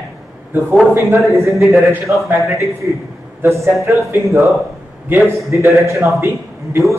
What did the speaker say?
The forefinger is in the direction of magnetic field. The central finger gives the direction of the induced.